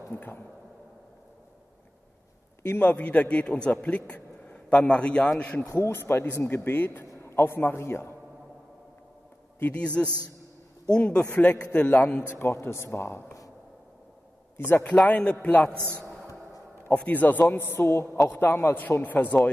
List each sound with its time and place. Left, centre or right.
0.1 s a man's voice: left
2.8 s a man's voice: left
5.8 s a man's voice: left
9.6 s a man's voice: left
12.2 s speech: left
14.6 s a man's voice: left
15.0 s a man's voice: left
15.7 s a man's voice: right
16.8 s a man's voice: left
18.8 s a man's voice: left